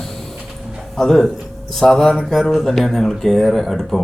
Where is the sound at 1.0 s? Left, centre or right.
Centre.